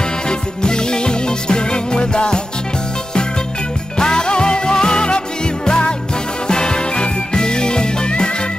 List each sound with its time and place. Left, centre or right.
0.3 s music: left
4.0 s music: left